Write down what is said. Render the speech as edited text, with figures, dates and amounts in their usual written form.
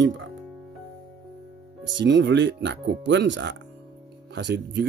Papa. Si nou vle, n a konprann sa. Sa se vire.